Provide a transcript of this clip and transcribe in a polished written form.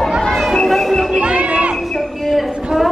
小学6年男子初級。川。